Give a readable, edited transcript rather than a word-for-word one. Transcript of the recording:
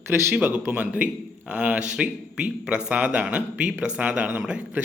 കൃഷി വകുപ്പ് മന്ത്രി ശ്രീ പി പ്രസാദാണ്. പി പ്രസാദാണ് നമ്മുടെ.